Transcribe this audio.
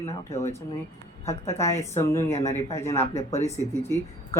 नाव ठेवायचं नाही. फक्त काय समजून घेणारे पाहिजे आणि आपल्या परिस्थितीची.